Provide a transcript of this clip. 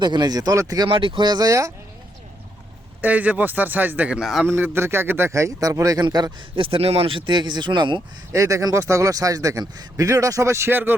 দেখেন এই যে তলের থেকে মাটি খোয়া যায়, এই যে বস্তার সাইজ দেখেন, আপনাদেরকে আগে দেখাই, তারপরে এখানকার স্থানীয় মানুষের থেকে কিছু শোনামু। এই দেখেন বস্তাগুলোর সাইজ দেখেন। ভিডিওটা সবাই শেয়ার।